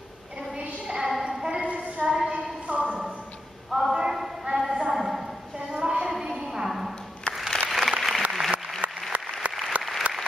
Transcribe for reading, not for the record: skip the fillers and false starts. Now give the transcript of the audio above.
Innovation and Competitive Strategy Consultant, author and designer. فلنرحب به معنا.